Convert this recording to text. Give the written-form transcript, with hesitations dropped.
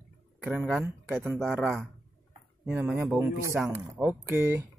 Keren kan? Kayak tentara. Ini namanya baung pisang. Oke.